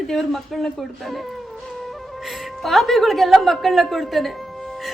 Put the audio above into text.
ದೇವ್ರ ಮಕ್ಕಳನ್ನ ಕೊಡ್ತಾನೆ, ಪಾಪಿಗಳಿಗೆಲ್ಲ ಮಕ್ಕಳನ್ನ ಕೊಡ್ತಾನೆ.